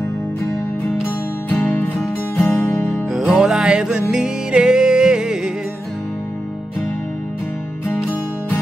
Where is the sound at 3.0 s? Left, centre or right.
Centre.